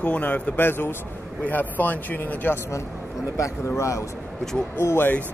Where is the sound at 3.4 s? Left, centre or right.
Left.